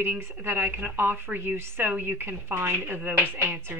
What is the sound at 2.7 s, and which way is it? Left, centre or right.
Chopping, right.